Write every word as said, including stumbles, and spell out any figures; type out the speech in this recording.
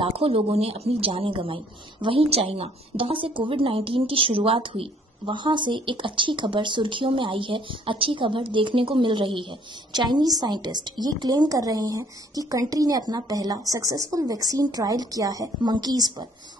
लाखों लोगों ने अपनी जानें गंवाई। वहीं चाइना, जहां से कोविड नाइन्टीन की शुरुआत हुई, वहां से एक अच्छी खबर सुर्खियों में आई है, अच्छी खबर देखने को मिल रही है। चाइनीज साइंटिस्ट ये क्लेम कर रहे हैं कि कंट्री ने अपना पहला successful vaccine trial किया है मंकीज पर।